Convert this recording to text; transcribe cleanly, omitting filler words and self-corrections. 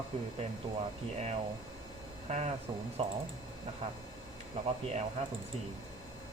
คือเป็นตัว PL 502 นะครับ แล้วก็ PL 504